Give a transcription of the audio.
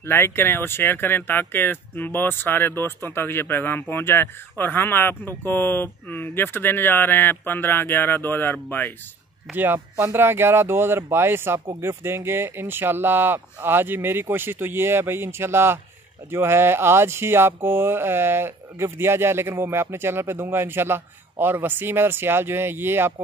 Like करें और share करें ताकि बहुत सारे दोस्तों तक ये पैगाम पहुंच जाए। और हम आपको गिफ्ट देने जा रहे हैं 15/11/2022। जी हाँ, 15/11/2022 आपको गिफ्ट देंगे इंशाल्लाह। आज ही मेरी कोशिश तो ये है भाई इंशाल्लाह जो है आज ही आपको गिफ्ट दिया जाए, लेकिन वो मैं अपने चैनल पे दूंगा इंशाल्लाह। और वसीम हैदर सियाल जो है ये आपको।